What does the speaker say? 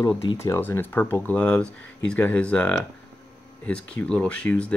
Little details in his purple gloves. He's got his cute little shoes.